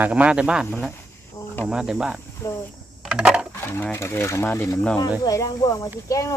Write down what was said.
ก็มาแต่บ้านพุ่นละ เข้ามาแต่บ้าน โดย เข้ามาก็แวะเข้ามาเล่นน้ำน้องเลย ล้างถ้วยล้างบ่วงว่าสิแกง